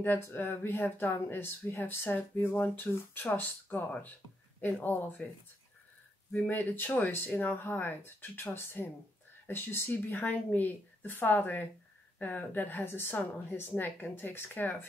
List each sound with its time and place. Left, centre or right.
0.0 s a woman's voice: left
6.3 s a woman's voice: left